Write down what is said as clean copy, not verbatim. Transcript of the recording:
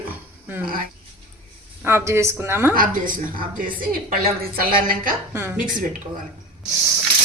Of చేసుకుందామా? Of చేసి పళ్ళెం చల్లారినాక మిక్సీ పెట్టుకోవాలి.